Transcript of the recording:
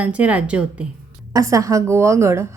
राज्य होते. असा हा गोवागड.